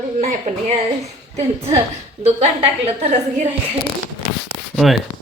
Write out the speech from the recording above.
नाही, पण हे त्यांचं दुकान टाकलं तरच गिरायक आहे. होय.